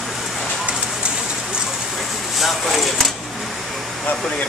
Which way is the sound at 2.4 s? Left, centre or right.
Centre.